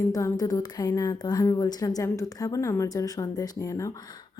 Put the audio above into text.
কিন্তু আমি তো দুধ খাই না, তো আমি বলছিলাম যে আমি দুধ খাবো না, আমার জন্য সন্দেশ নিয়ে নাও।